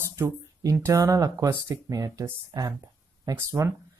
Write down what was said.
To internal acoustic meatus, AMP. Next one.